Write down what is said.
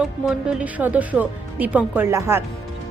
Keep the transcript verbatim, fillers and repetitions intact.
মণ্ডলীর সদস্য দীপঙ্কর লাহা।